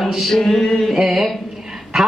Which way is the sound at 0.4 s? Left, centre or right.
Centre.